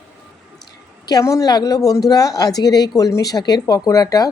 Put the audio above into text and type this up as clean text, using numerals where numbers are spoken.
কেমন লাগলো বন্ধুরা আজকের এই কলমি শাকের পকোড়াটা?